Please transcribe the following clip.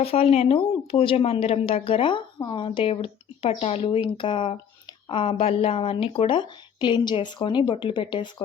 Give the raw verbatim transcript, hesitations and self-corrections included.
Of all నేను పూజ మందిరం దగ్గర దేవుడి పటాలు ఇంకా బల్ల అవన్నీ కూడా క్లీన్ చేసుకొని బొట్లు పెట్టేసుకొని.